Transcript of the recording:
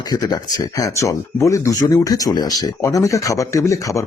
খেতে ডাকছে। হ্যাঁ চল বলে দুজনে উঠে চলে আসে। অনামিকা খাবার টেবিলে খাবার।